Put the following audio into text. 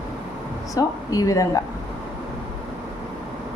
So ఈ విధంగా.